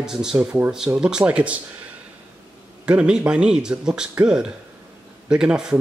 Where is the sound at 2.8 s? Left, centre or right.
Centre.